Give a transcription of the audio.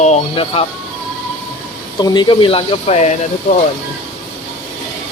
องนะครับ ตรงนี้ก็มีร้านกาแฟนะทุกคน